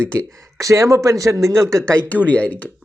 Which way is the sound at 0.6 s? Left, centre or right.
Right.